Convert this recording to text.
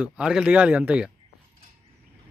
ఆడికెళ్ళి దిగాలి అంతే ఇక.